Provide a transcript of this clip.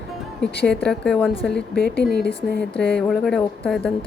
ಈ ಕ್ಷೇತ್ರಕ್ಕೆ ಒಂದ್ಸಲಿ ಭೇಟಿ ನೀಡಿ ಸ್ನೇಹಿತರೆ. ಒಳಗಡೆ ಹೋಗ್ತಾ ಇದ್ದಂತೆ.